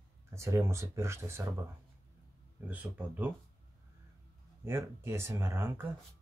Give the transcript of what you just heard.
Atsirėmusi pirštais arba visu padu. Ir tiesiame ranką.